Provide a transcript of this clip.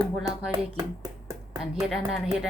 พุ่นแล้วค่อยได้กิน อันเฮ็ดอันนั้นเฮ็ด